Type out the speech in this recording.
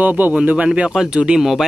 হ'ব বন্ধু বান্ধৱীসকল, যদি মোবাইল।